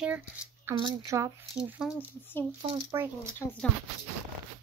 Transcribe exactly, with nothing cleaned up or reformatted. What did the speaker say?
Here, I'm gonna drop a few phones and see what phones break and which ones don't.